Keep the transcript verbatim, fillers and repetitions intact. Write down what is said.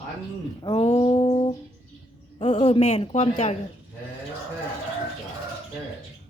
โอ้ เออเออแม่นความเจ้าอยู่ แท้แท้แท้